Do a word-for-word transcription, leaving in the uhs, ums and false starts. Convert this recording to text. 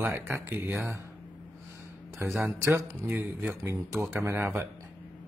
Lại các cái uh, thời gian trước như việc mình tua camera vậy.